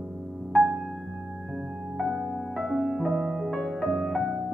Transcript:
(no speech)